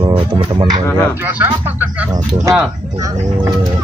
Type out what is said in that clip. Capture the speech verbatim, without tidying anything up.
Kalau teman-teman mau lihat, nah, tuh, Nah. tuh.